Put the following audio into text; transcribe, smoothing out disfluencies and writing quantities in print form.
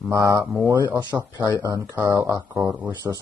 Mae mwy o siopau yn cael agor wythnos.